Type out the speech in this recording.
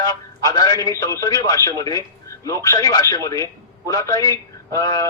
आधाराने मी संसदीय भाषेमध्ये, लोकशाही भाषेमध्ये कुणाचाही